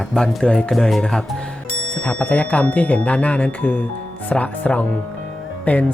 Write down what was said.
บันเตยกระเดยนะครับ สถาปัตยกรรมที่เห็นด้านหน้านั้นคือสระสรอง เป็น